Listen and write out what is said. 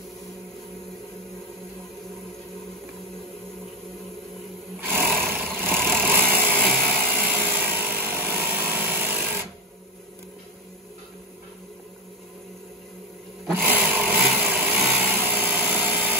(no speech)